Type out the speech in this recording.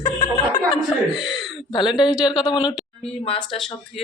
Valentine's day এর কথা মনে হচ্ছে। আমি মাছটা সব ধুয়ে।